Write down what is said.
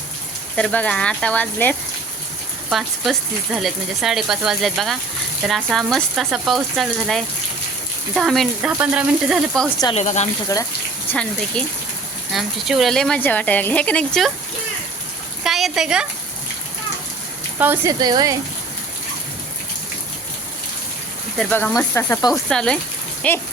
तर बघा, आता वाजलेत 5:35 झालेत, म्हणजे 5:30 वाजलेत बघा. तर असा मस्त असा पाऊस चालू झाला आहे. 10 मिनिट, 10-15 मिनटं झालं पाऊस चालू आहे बघा आमच्याकडं छानपैकी. आमच्या चिवला लय मजा वाटायला लागली, हे का नाही चिव? काय येतंय ग? पाऊस येतोय होय. तर बघा, मस्त असा पाऊस चालू आहे. ए.